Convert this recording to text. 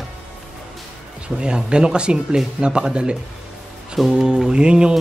So ayan, ganun kasimple, napakadali. So yun yung